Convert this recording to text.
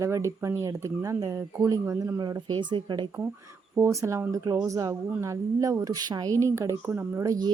தடவை டிப் பண்ணி எடுத்திங்கன்னா அந்த கூலிங் வந்து நம்மளோட ஃபேஸுக்கு கிடைக்கும். போர்ஸ் எல்லாம் வந்து க்ளோஸ் ஆகும். நல்ல ஒரு ஷைனிங் கிடைக்கும். நம்மளோட.